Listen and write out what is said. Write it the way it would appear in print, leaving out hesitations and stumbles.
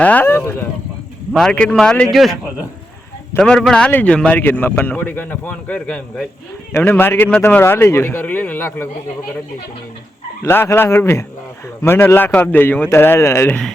હા, માર્કેટમાં હાલી ગયું છે. તમારે પણ હાલી ગયું માર્કેટમાં પણ. બોડીગાર્ડને ફોન કર કાંઈ ભાઈ. એમને માર્કેટમાં તમારું હાલી ગયું. બોડીગાર્ડ લઈને લાખ લાખ રૂપિયા પગાર આપી દઈશું મહિને. લાખ લાખ રૂપિયા? લાખ લાખ. મને લાખ આપી દેજો, હું તારે.